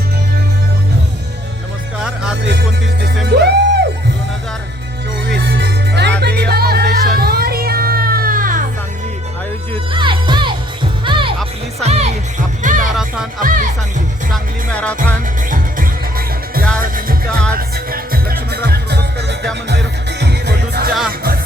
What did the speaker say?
नमस्कार. आज 29 डिसेंबर 2024, राधेय फाउंडेशन सांगली आयोजित आपली सांगली आपली मॅरेथॉन, आपली सांगली सांगली मॅरेथॉन या निमित्त आज लक्ष्मणराव किर्लोस्कर विद्या मंदिर पलूसच्या.